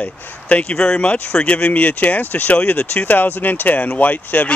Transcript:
Thank you very much for giving me a chance to show you the 2010 white Chevy.